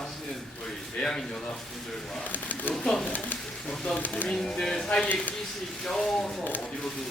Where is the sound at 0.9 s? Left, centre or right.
Left.